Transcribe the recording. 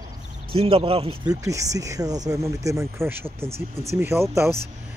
Sind aber auch nicht wirklich sicher, also wenn man mit dem einen Crash hat, dann sieht man ziemlich alt aus.